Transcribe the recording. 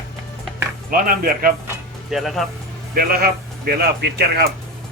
ร้อนน้ำเดือดครับ เดือดแล้วครับ เดือดแล้วครับ เดือดแล้วปิดแก๊สครับ